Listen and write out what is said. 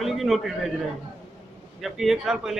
की नोटिस भेज रही है, जबकि एक साल पहले।